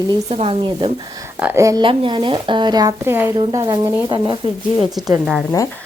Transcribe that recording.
Leaves വാങ്ങിയതും എല്ലാം ഞാൻ രാത്രി ആയതുകൊണ്ട് അതങ്ങനെ തന്നെ ഫ്രിഡ്ജിൽ വെച്ചിട്ടുണ്ടായിരുന്നേ.